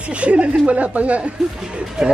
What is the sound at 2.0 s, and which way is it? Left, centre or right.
Speech, centre.